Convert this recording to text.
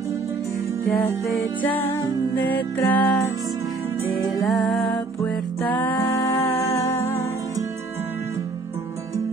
Te acechan detrás de la puerta.